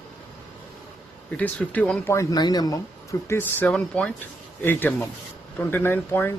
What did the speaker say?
It is 51.9 mm, 57.8 mm, 29.